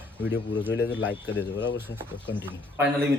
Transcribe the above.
Video પૂરો જોઈ લેજો, લાઈક કરી દેજો, બરાબર છે? તો કન્ટિન્યુ. ફાઇનલી.